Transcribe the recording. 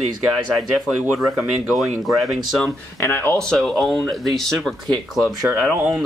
These guys, I definitely would recommend going and grabbing some. And I also own the Superkick Club shirt. I don't own